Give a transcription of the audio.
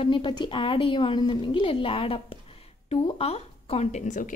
പറ്റി add ചെയ്യുവാണെന്നുണ്ടെങ്കിൽ it add up to ആ contents. Okay.